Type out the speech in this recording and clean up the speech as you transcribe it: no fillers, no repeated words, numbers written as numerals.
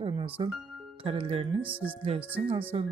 En özel karelerini sizler için hazırladım.